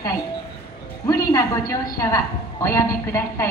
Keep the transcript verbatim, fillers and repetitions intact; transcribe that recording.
さい。無理なご乗車はおやめください。